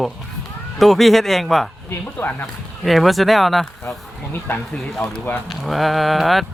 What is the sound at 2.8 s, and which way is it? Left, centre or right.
Speech, centre.